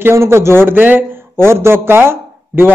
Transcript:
के उनको जोड़ दे और 2 का।